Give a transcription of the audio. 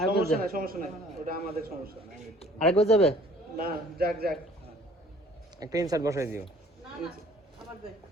সমস্যা নাই, সমস্যা নাই, ওটা আমাদের সমস্যা। আরেকবার যাবে? না, যাক যাক। একটা ইনসার্ট বসাই দিও।